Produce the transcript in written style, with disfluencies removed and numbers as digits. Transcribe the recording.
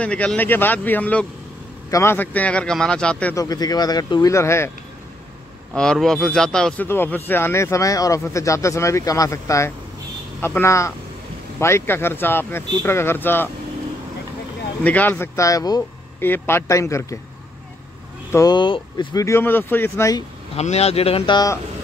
निकलने के बाद भी हम लोग कमा सकते हैं अगर कमाना चाहते हैं तो। किसी के पास अगर टू व्हीलर है और वो ऑफिस जाता है उससे, तो ऑफिस से आने समय और ऑफिस से जाते समय भी कमा सकता है। अपना बाइक का खर्चा, अपने स्कूटर का खर्चा निकाल सकता है वो ये पार्ट टाइम करके। तो इस वीडियो में दोस्तों इतना ही। हमने आज 1.5 घंटा।